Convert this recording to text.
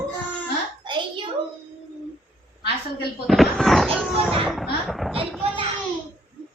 ఆ? అయ్యో. హాస్టల్కి వెళ్ళిపోతావా? వెళ్ళిపోతా. ఆ? వెళ్ళిపోతా.